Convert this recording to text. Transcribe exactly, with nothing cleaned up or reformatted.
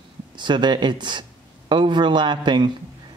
so that it's overlapping.